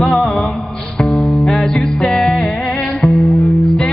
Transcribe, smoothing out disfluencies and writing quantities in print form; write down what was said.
Long as you stand.